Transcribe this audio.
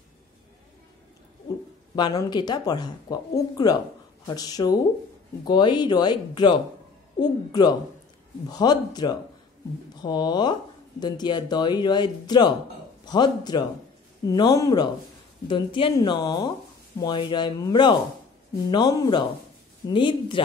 বানানকেইটা পঢ়া। কোৱা। উগ্ৰ, হৰ্ষৌ গৈ ৰয় গ্ৰ, উগ্ৰ। ভদ্ৰ, ভ দন্তীয়া দয় ৰয় দ্ৰ, ভদ্ৰ। নম্ৰ, দন্তীয়া ন ময় ৰয় ম্ৰ, নম্ৰ। নিদ্ৰা।